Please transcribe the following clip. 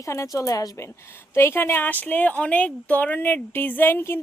এখানে চলে আসবেন। তো এখানে আসলে অনেক ধরনের ডিজাইন কিন্তু।